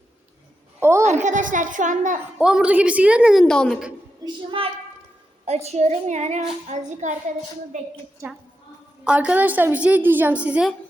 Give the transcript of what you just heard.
Oğlum, Arkadaşlar şu anda oğlum buradaki bisiklet neden dağınık? Işığımı açıyorum, yani azıcık arkadaşımı bekleteceğim. Arkadaşlar bir şey diyeceğim size.